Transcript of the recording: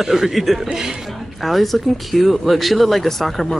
Redo. Allie's looking cute. Look, she looked like a soccer mom.